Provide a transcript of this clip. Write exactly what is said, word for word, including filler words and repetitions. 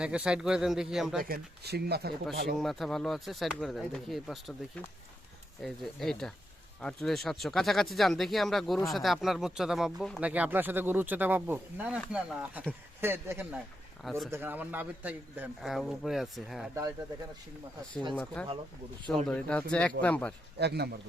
একে সাইড করে দেন দেখি আমরা। দেখেন শিং মাথা খুব ভালো। এই পাশ শিং মাথা ভালো আছে, সাইড করে দেন দেখি, এই পাশটা দেখি। এই যে এইটা আটচল্লিশ সাতশো কাছাকাছি যান দেখি আমরা গরুর সাথে আপনার উচ্চতা মাপবো নাকি আপনার সাথে গরু উচ্চতা মাপবো? না না না না, দেখেন না গরু দেখেন, আমার নাভির থেকে দেখেন হ্যাঁ উপরে আছে। হ্যাঁ আর ডালিটা দেখেন, শিং মাথা শিং মাথা ভালো, গরু সুন্দর। এটা হচ্ছে এক নাম্বার। এক নাম্বার।